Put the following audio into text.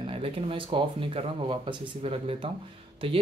है। लेकिन मैं इसको ऑफ नहीं कर रहा हूँ, मैं वापस इसी पे रख लेता हूँ। तो ये।